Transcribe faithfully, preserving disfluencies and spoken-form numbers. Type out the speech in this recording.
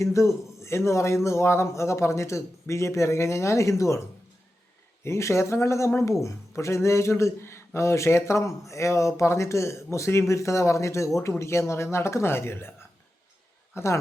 ഹിന്ദു എന്ന് പറയുന്ന വാദം ഒക്കെ പറഞ്ഞിട്ട് B J P ഇറങ്ങിക്കഴിഞ്ഞാൽ ഞാൻ ഹിന്ദുവാണ്. എനിക്ക് ക്ഷേത്രങ്ങളിലൊക്കെ നമ്മളും പോവും. പക്ഷേ എന്ന് വിചാരിച്ചുകൊണ്ട് ക്ഷേത്രം പറഞ്ഞിട്ട് മുസ്ലിം വിരുദ്ധത പറഞ്ഞിട്ട് വോട്ട് പിടിക്കുക എന്ന് പറയുന്നത് നടക്കുന്ന കാര്യമല്ല. അതാണ്.